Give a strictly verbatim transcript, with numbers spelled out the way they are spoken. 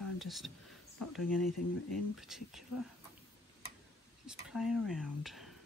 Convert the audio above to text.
I'm just not doing anything in particular, just playing around.